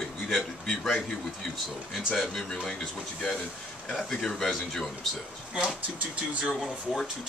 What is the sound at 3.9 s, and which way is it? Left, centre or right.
A man's voice, centre.